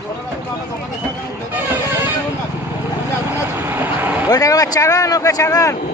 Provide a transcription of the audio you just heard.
ওইটাকে আবার চাগান, ওকে চাগান।